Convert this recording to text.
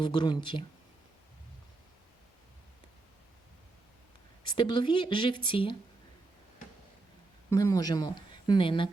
В ґрунті. Стеблові живці ми можемо не